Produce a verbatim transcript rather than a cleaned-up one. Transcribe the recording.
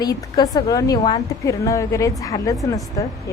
इतकं सगळं निवांत फिरणं वगैरे झालंच नसतं.